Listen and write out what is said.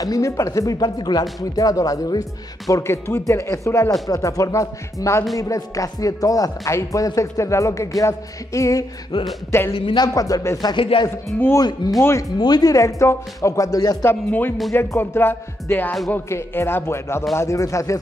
A mí me parece muy particular Twitter, Adoradirris, porque Twitter es una de las plataformas más libres casi de todas. Ahí puedes externar lo que quieras y te eliminan cuando el mensaje ya es muy, muy, muy directo o cuando ya está muy, muy en contra de algo que era bueno, Adoradirris. Así es.